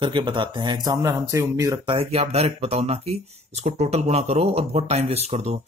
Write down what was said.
करके बताते हैं। एग्जामिनर हमसे उम्मीद रखता है कि आप डायरेक्ट बताओ, ना कि इसको टोटल गुणा करो और बहुत टाइम वेस्ट कर दो।